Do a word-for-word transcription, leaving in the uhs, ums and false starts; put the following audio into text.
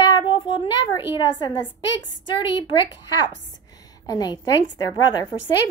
Bad Wolf will never eat us in this big sturdy brick house." And they thanked their brother for saving.